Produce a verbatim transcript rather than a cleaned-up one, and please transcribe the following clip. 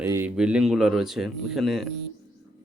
এই বিল্ডিংগুলো রয়েছে এখানে।